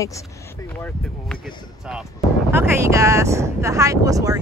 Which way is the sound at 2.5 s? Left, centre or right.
Centre.